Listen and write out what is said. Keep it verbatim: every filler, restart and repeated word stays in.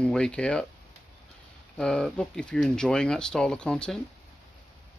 Week out. Uh, look, if you're enjoying that style of content,